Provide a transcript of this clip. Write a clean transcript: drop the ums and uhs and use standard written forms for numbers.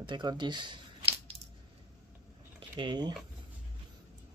Take out this. Okay.